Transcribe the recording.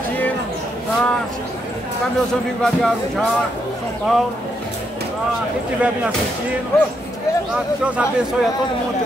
Tá? Para meus amigos lá de Arujá, São Paulo, tá? Quem estiver me assistindo, tá? Que Deus abençoe a todo mundo.